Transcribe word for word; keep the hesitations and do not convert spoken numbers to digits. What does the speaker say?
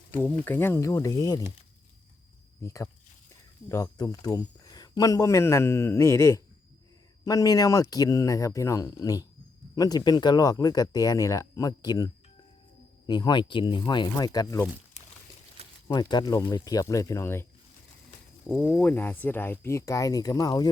ตูมก็ยังอยู่เด้นี่ นี่ครับ ดอกตุ่มๆมันบ่แม่นนั่นนี่เด้ มันมีแนวมากินนะครับ พี่น้องนี่ มันสิเป็นกระรอกหรือกระแตนี่แหละมากิน นี่ห้อยกินนี่ห้อยห้อยกัดลม ห้อยกัดลมไปเพียบเลยพี่น้องเลย โอ้ยน่าเสียดายปีกายนี่ก็มาเอาอยู่